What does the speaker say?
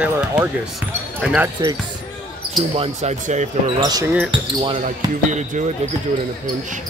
Argus, and that takes 2 months, I'd say, if they were rushing it. If you wanted IQVIA to do it, they could do it in a pinch.